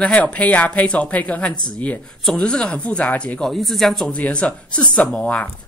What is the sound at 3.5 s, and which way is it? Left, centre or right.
Speech, centre.